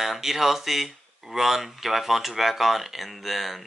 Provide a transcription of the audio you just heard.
Eat healthy, run, get my phone turned back on, and then